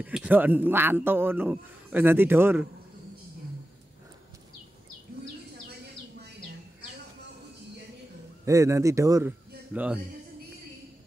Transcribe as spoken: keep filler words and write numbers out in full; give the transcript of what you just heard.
Lho, ngantuk ngono. Wis nanti dur. Eh, nanti dur. Lho.